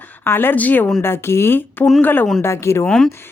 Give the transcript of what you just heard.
அலர்ஜியை உண்டாக்கி புண்களை உண்டாக்கிரும்.